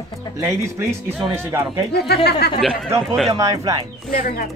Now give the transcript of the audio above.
Ladies, please, it's only a cigar, okay? Don't put your mind flying. Never happened.